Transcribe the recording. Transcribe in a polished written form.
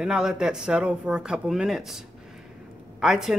Then I let that settle for a couple minutes. I tend